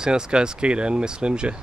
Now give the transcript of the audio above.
Dneska hezký den, myslím, že.